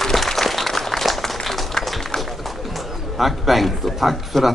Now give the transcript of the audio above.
Tack Bengt och tack för att